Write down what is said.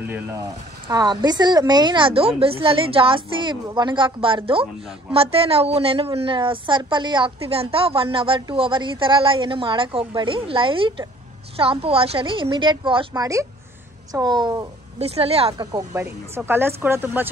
ಎಲ್ಲ. ಬಿಸಿಲು ಮೇಯ್ನ್ ಅದು, ಬಿಸಿಲಲ್ಲಿ ಜಾಸ್ತಿ ಒಣಗಾಕಬಾರ್ದು. ಮತ್ತೆ ನಾವು ಸರ್ಪಲ್ಲಿ ಹಾಕ್ತೀವಿ ಅಂತ 1 ಅವರ್ 2 ಅವರ್ ಈ ಥರ ಎಲ್ಲ ಏನು ಮಾಡೋಕ್ಕೆ ಹೋಗಬೇಡಿ. ಲೈಟ್ ಶಾಂಪು ವಾಶಲ್ಲಿ ಇಮಿಡಿಯೇಟ್ ವಾಶ್ ಮಾಡಿ. ಸೊ ಬಿಸಿಲಲ್ಲಿ ಹಾಕಕ್ಕೆ ಹೋಗಬೇಡಿ. ಸೊ ಕಲರ್ಸ್ ಕೂಡ ತುಂಬ.